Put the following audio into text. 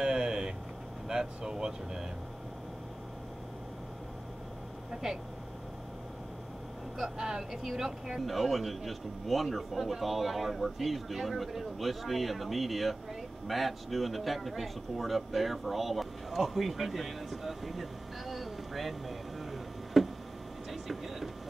Hey, and that's so what's her name? Okay. Go, if you don't care. Owen is just wonderful with all the hard work he's doing with the publicity and the media. Matt's doing the technical support up there for all of our. Oh, you did. Red Man and stuff. You did. Oh. Red Man. Ooh. It tasted good.